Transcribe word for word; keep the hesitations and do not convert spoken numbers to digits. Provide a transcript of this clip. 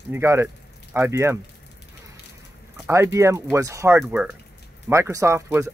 You got it, I B M. I B M was hardware. Microsoft was